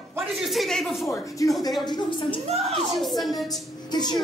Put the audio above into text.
Why did you say they before? Do you know who they are? Do you know who sent it? No! Did you send it? Did you?